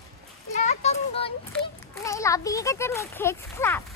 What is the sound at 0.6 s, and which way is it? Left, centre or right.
Children playing, centre.